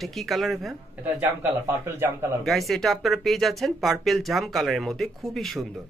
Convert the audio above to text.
এটা কি কালারে ভাইয়া? এটা জাম কালার, পার্পল জাম কালার। গাইস, এটা আপনারা পেয়ে যাচ্ছেন পার্পেল জাম কালারের মধ্যে, খুবই সুন্দর।